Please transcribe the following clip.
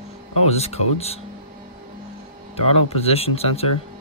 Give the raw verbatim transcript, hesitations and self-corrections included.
Oh, is this codes? Throttle position sensor.